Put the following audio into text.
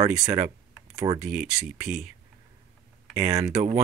Already set up for DHCP. And the one